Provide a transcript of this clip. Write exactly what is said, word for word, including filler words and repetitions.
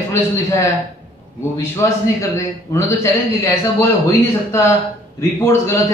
Nephrologist को दिखाया, वो विश्वास नहीं कर रहे। उन्होंने तो चैलेंज दिया, ऐसा बोले हो ही नहीं सकता, रिपोर्ट्स गलत है।